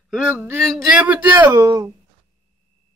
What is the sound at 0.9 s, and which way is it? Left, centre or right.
Speech, right.